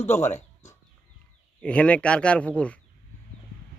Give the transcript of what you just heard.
তো করে। এখানে কার কার পুকুর?